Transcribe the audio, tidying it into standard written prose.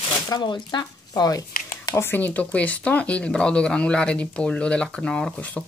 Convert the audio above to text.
L'altra volta. Poi ho finito questo, il brodo granulare di pollo della Knorr, questo.